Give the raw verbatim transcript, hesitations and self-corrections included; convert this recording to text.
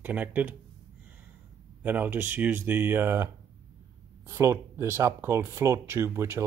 Connected. Then I'll just use the uh, float, this app called FloatTube, which